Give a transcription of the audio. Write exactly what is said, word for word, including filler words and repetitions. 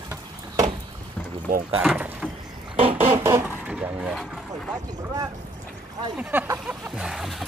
Lagi bongkar bidangnya. Oh, berat.